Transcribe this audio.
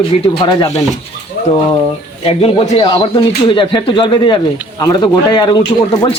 গিটি ভরা যাবে না। তো একজন বলছে আবার তো নিচু হয়ে যায়, ফের তো জল বেঁধে যাবে, আমরা তো গোটাই আরও উঁচু করতে বলছি।